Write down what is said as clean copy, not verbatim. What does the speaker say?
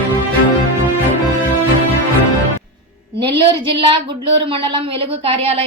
నెల్లూరు జిల్లా గుడ్లూరు మండలం వెలుగు కార్యాలయం.